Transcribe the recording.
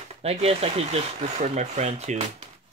I guess I could just refer my friend to.